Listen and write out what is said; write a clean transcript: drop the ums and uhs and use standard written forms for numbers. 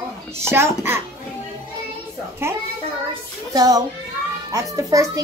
Show up. Okay? So that's the first thing.